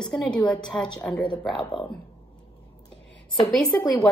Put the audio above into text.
Just gonna do a touch under the brow bone. So basically what